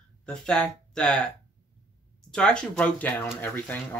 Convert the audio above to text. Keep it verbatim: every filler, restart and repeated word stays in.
The fact that, so I actually wrote down everything.